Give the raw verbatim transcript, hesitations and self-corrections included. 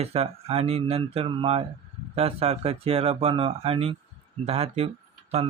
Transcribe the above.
आणि नंतर माझ्यासारखा चेहरा बनवा आणि दहा ते पंधरा.